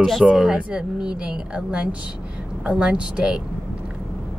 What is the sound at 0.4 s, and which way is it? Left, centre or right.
Speech, centre.